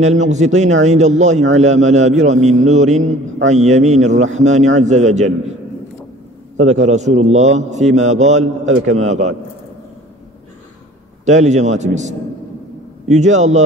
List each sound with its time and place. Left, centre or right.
0.0 s a man's voice: right
6.9 s a man's voice: right
11.2 s a man's voice: right